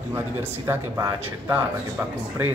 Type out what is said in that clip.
Di una diversità che va accettata, che va compresa.